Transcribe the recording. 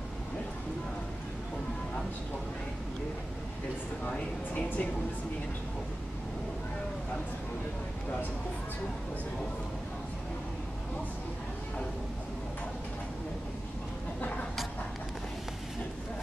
Ne? Und Hand trocken hier, hältst du rein, 10 Sekunden sind die Händchen trocken. Ganz toll. Da ist ein Aufzug, da ist ein Aufzug. Also.